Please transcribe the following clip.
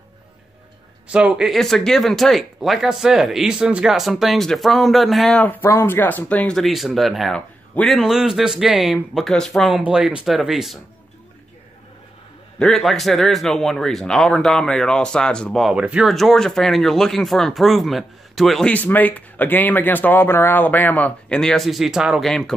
So it's a give and take. Like I said, Eason's got some things that Fromm doesn't have. Fromm's got some things that Eason doesn't have. We didn't lose this game because Fromm played instead of Eason. There, like I said, there is no one reason. Auburn dominated all sides of the ball. But if you're a Georgia fan and you're looking for improvement to at least make a game against Auburn or Alabama in the SEC title game